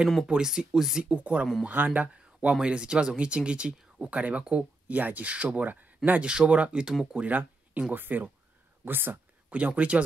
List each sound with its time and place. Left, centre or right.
0.3 s speech: centre
7.2 s speech: right
9.5 s speech: right